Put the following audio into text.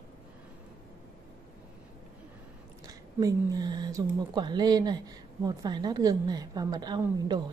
Mình dùng một quả lê này, một vài lát gừng này và mật ong mình đổ.